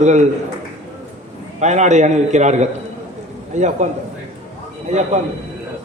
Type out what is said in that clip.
அவர்கள் பயனாடை அணிவிக்கிறார்கள். ஐயா உட்காந்து, ஐயா உட்காந்து.